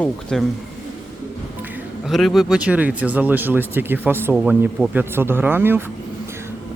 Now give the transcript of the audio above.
Фрукти. Гриби печериці залишились тільки фасовані по 500 грамів.